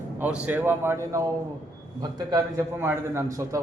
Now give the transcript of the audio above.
ಅವ್ರ ಸೇವಾ ಮಾಡಿ ನಾವು ಭಕ್ತಕಾರ್ಯ ಜಪ ಮಾಡಿದೆ ನಾನು ಸ್ವತಃ.